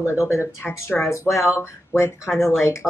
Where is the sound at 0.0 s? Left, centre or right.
Left.